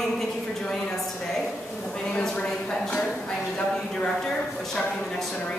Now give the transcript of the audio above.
Thank you for joining us today. My name is Renee Pettinger. I am the Deputy Director with Shepherding the Next Generation.